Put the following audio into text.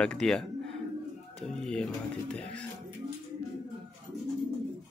रख दिया। तो ये मादी देख।